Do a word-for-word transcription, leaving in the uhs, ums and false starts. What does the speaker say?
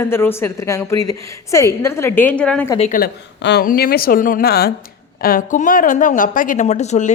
அந்த ரோஸ் எடுத்திருக்காங்க, புரியுது. சரி, இந்த இடத்துல டேஞ்சரான கதைக்களம். உண்மையுமே சொல்லணுன்னா குமார் வந்து அவங்க அப்பா கிட்ட மட்டும் சொல்லி.